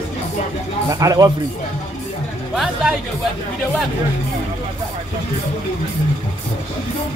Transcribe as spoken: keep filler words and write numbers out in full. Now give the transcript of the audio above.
Na ala wafiri. One side dey work, we dey work.